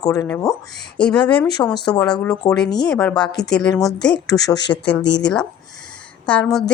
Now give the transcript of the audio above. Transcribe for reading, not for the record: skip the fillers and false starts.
করে নেব। এইভাবে আমি সমস্ত বড়াগুলো করে নিয়ে এবার বাকি তেলের মধ্যে একটু সর্ষের তেল দিয়ে দিলাম। তার মধ্যে।